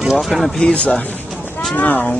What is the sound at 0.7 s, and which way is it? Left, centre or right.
Speech, left.